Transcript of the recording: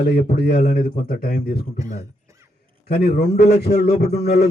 ఎప్పుడు చేయాలనేది కొంత టైం తీసుకుంటున్నారు. కానీ 2 లక్షల లోపల ఉన్న వాళ్ళకు.